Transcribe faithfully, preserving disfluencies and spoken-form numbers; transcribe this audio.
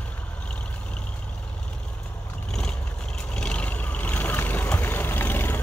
(no speech)